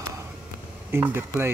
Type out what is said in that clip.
In the place.